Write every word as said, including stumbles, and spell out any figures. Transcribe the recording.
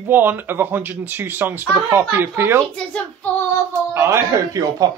One of a hundred and two songs for the Poppy Appeal. Poppy doesn't fall off all the time. I hope your Poppy